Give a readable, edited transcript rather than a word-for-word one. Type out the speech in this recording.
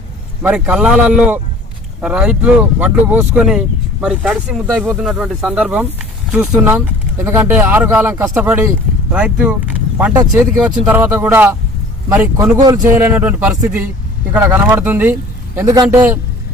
మరి కల్లాలలో రైతులు వడ్లు పోసుకొని మరి తడిసి ముద్దయిపోతున్నటువంటి సందర్భం చూస్తున్నాం. ఎందుకంటే ఆరుగాలం కష్టపడి రైతు పంట చేతికి వచ్చిన తర్వాత కూడా మరి కొనుగోలు చేయలేనటువంటి పరిస్థితి ఇక్కడ కనబడుతుంది. ఎందుకంటే